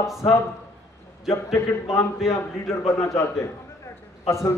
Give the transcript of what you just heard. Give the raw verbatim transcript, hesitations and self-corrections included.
आप सब जब टिकट मांगते हैं, आप लीडर बनना चाहते हैं। असल।